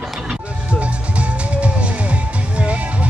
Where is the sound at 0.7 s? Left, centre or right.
Right.